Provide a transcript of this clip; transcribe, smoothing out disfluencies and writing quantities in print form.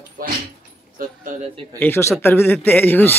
70 ऐसे। 170 भी देते हैं जी कुछ।